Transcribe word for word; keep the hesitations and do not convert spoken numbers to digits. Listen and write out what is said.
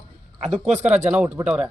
ಅದಕ್ಕೋಸ್ಕರ ಜನ ಉಟ್ಬಿಟ್ಟವ್ರೆ.